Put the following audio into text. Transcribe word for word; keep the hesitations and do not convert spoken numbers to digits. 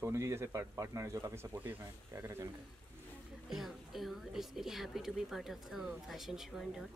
Sonu जी जैसे partner है जो काफ़ी सपोर्टिव हैं, क्या कहना चाहेंगे? Yeah, uh, it's very happy to be part of the fashion show and all.